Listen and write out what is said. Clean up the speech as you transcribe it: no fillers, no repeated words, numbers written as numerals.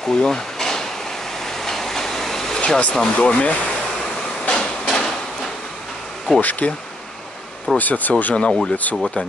В частном доме кошки просятся уже на улицу. Вот они.